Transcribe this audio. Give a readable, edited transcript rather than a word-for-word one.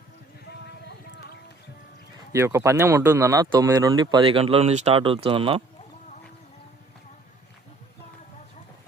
ఈ యొక్క పందెం ఉంటుందన్న 9 నుండి 10 గంటల నుంచి స్టార్ట్ అవుతుందన్న.